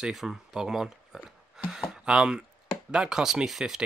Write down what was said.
From Pokemon. That cost me 15.